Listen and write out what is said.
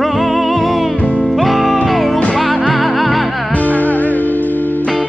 Run for a while.